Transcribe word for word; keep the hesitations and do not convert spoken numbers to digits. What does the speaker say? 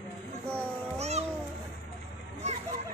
Go.